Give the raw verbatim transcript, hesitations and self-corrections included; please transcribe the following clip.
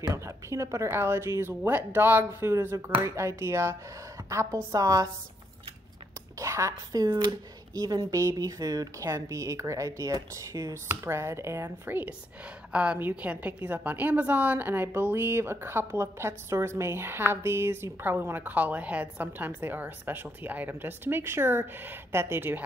You don't have peanut butter allergies. Wet dog food is a great idea. Applesauce, cat food, even baby food can be a great idea to spread and freeze. Um, you can pick these up on Amazon, and I believe a couple of pet stores may have these. You probably wanna call ahead. Sometimes they are a specialty item, just to make sure that they do have.